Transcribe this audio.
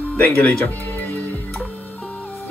Dengeleyeceğim.